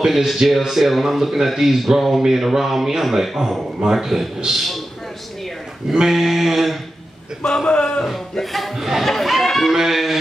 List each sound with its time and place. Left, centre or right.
0.0 s mantra: centre
0.5 s speech: centre
3.8 s mantra: centre
4.6 s speech: centre
5.9 s mantra: centre
7.4 s a man's voice: left
8.0 s speech: centre
9.7 s mantra: centre